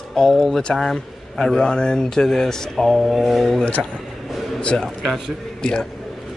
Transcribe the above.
All the time. I run into this all the time. So, Gotcha. Yeah.